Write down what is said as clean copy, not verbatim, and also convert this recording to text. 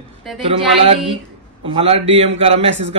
तर मला DM करा, मेसेज.